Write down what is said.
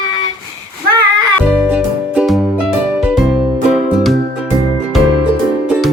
Bye.